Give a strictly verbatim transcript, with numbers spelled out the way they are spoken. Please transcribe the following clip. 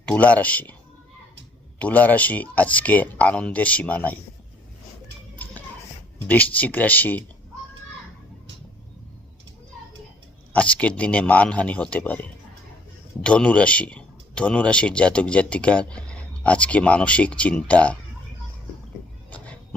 তুলা রাশি, তুলা রাশি আজকে আনন্দের সীমা নাই। বৃশ্চিক রাশি আজকের দিনে মানহানি হতে পারে। ধনুরাশি, ধনুরাশির জাতক জাতিকার আজকে মানসিক চিন্তা।